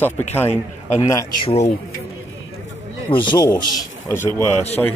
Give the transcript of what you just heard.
Stuff became a natural resource, as it were. So